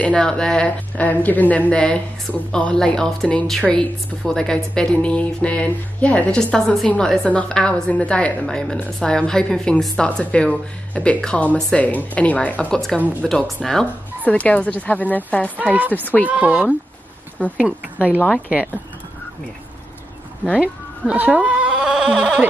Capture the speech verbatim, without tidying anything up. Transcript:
Out there, um, giving them their sort of our late afternoon treats before they go to bed in the evening. Yeah, there just doesn't seem like there's enough hours in the day at the moment, so I'm hoping things start to feel a bit calmer soon. Anyway, I've got to go and walk the dogs now. So the girls are just having their first taste of sweet corn, and I think they like it. Yeah. No? Not sure? Put it